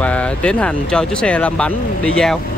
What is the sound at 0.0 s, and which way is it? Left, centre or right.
Speech, centre.